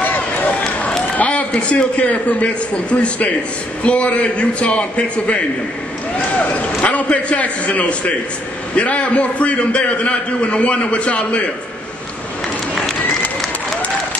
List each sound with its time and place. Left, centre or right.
0.0 s run: left
1.1 s a sound: left
1.5 s a man's voice: left
6.8 s a man's voice: left